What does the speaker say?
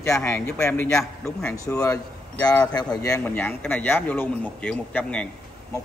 Tra hàng giúp em đi nha, đúng hàng xưa ra theo thời gian mình nhận. Cái này giá vô lưu mình 1.100.000.